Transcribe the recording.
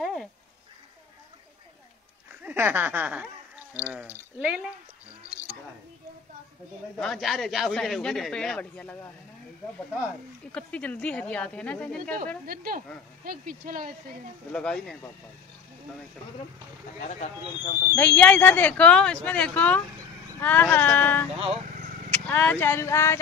है। ले ले। हाँ जा रहे जा हुई रहे। सहजन का पेड़ बढ़िया लगा है ना, ये कितनी जल्दी हरियात है ना सहजन का पेड़। एक पीछे लगा। लगाई नहीं पापा। भैया इधर देखो, इसमें देखो। आहा आ चालू आ।